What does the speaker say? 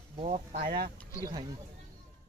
বক পায়রা কিছু খায়নি।